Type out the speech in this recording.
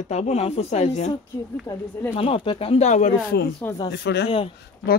Ọ bụ na mfụ size ya. So cute. Look at this. Mana opeka ndị a were foam. These ones are Ifuru ya? Yeah. But.